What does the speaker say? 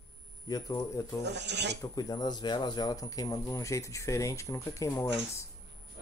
E eu tô cuidando das velas, as velas estão queimando de um jeito diferente que nunca queimou antes.